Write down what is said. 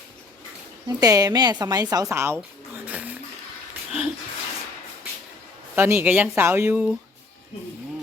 ตั้งแต่แม่สมัยสาวๆ ตอนนี้ก็ยังสาวอยู่